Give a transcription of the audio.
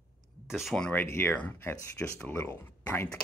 This one right here, that's just a little pint.